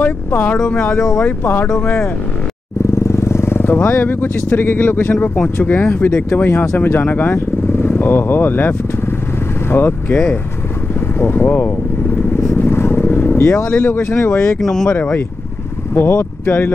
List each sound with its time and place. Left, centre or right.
0.0 s speech: left
0.6 s speech: centre
1.4 s speech: left
1.8 s speech: left
3.1 s speech: left
5.1 s speech: left
5.6 s speech: left
11.1 s speech: left
12.2 s vehicle: left
13.8 s speech: left
14.6 s speech: centre
15.9 s speech: left